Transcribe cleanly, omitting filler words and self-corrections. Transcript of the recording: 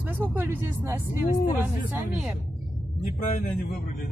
Смотри, сколько людей с левой стороны. Самир. Неправильно они выбрали.